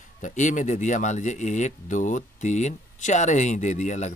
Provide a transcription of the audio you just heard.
तो ए में दे दिया मान लीजिए 1 2 3 4 ही दे दिया।